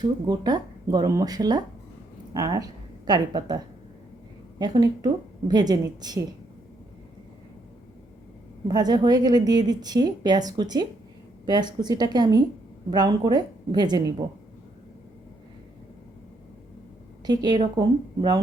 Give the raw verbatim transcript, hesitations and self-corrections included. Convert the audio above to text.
গোটা গরম মশলা আর কারি পাতা। এখন একটু ভেজে নিচ্ছি। ভাজা হয়ে গেলে দিয়ে দিচ্ছি পেঁয়াজ কুচি। পেঁয়াজ কুচিটাকে আমি ব্রাউন করে ভেজে নিব। ঠিক এইরকম ব্রাউন।